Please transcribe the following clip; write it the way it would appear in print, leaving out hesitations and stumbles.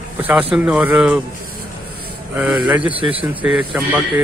प्रशासन और लेजिस्लेशन से चंबा के।